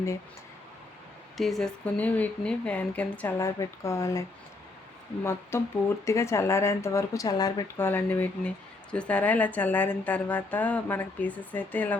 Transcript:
తీసేసుకుని వీటిని ఫ్యాన్ కింద చల్లారి పెట్టుకోవాలి. మొత్తం పూర్తిగా చల్లారేంత వరకు చల్లారి పెట్టుకోవాలండి వీటిని. చూసారా, ఇలా చల్లారిన తర్వాత మనకి పీసెస్ అయితే ఇలా.